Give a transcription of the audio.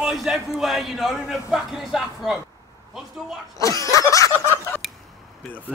Eyes everywhere, you know, in the back of this afro. I'm still watching.